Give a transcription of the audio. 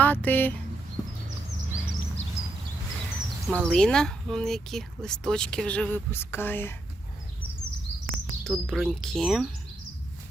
Малина, вон які листочки вже випускає. Тут бруньки.